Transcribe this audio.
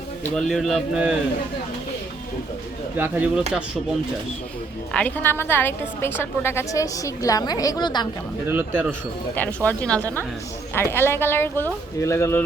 এবার হলো আপনার রাখা যেগুলো 450। আর এখানে আমাদের আরেকটা স্পেশাল প্রোডাক্ট আছে শিগলামের, এগুলোর দাম কেমন? এটা হলো 1300। 1300 অরিজিনালটা না? হ্যাঁ। আর এলাই কালারের গুলো? এগুলো গেল।